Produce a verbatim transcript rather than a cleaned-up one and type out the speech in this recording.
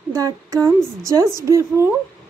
that comes just before.